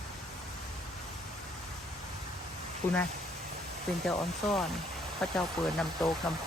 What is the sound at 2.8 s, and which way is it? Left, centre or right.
Speech, left.